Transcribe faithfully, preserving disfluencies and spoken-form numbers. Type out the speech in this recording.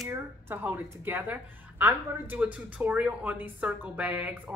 Here to hold it together. I'm gonna do a tutorial on these circle bags.